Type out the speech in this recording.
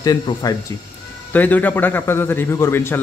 10 Pro 5G। তো এই দুইটা প্রোডাক্ট আপনাদের কাছে রিভিউ করবো ইনশাল্লাহ।